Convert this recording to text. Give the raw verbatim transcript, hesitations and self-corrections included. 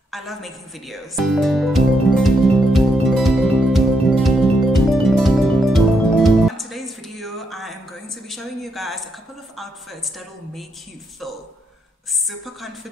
I love making videos. In today's video, I am going to be showing you guys a couple of outfits that will make you feel super confident.